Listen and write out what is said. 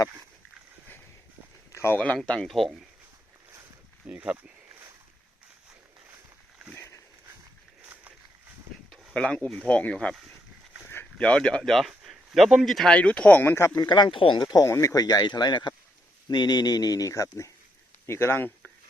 เขากำลังตั้งท้อง นี่ครับ กำลังอุ้มท้องอยู่ครับ เดี๋ยวผมจะถ่ายดูท้องมันครับ มันกำลังท้องแต่ท้องมันไม่ค่อยใหญ่เท่าไหร่นะครับ นี่นี่นี่นี่นี่ครับ นี่กำลัง